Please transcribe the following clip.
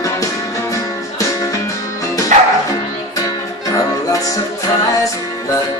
I'm not surprised, not.